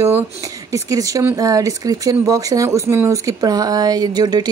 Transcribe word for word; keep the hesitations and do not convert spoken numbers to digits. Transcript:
जो description description box है उसमें मैं उसकी जो डिटेल।